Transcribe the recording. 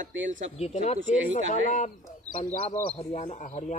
तेल सब जितना तेल मसाला पंजाब और हरियाणा।